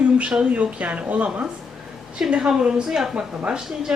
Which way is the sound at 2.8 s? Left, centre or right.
Centre.